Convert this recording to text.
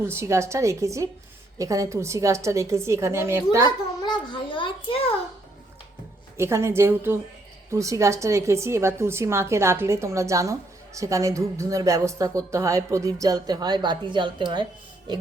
তুলসী গাছটা রেখেছি, এখানে তুলসী গাছটা রেখেছি। এখানে আমি একটা, তোমরা ভালো আছো? এখানে যেহেতু তুলসী গাছটা রেখেছি, এবার তুলসী মাকে রাখলে তোমরা জানো সেখানে ধূপ ধুনোর ব্যবস্থা করতে হয়, প্রদীপ জ্বালতে হয়, বাতি জ্বালতে হয়।